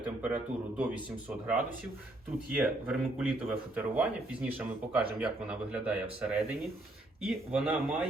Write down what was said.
Температуру до 800 градусів. Тут є вермикулітове футерування. Пізніше ми покажемо, як вона виглядає всередині. І вона має.